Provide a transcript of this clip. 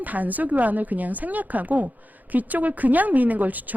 단수 교환을 그냥 생략하고 귀 쪽을 그냥 미는 걸 추천.